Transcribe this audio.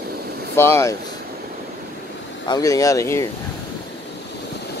5. I'm getting out of here.